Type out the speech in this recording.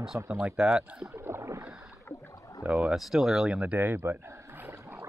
Something like that. So it's still early in the day, but